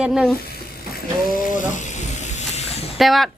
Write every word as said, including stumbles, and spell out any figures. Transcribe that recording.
นหนึ่ง โอ้เนาะ แต่ว่า